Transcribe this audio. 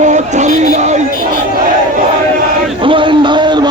ছাড়ি নাই, হুমায়ুন ভাইয়ের।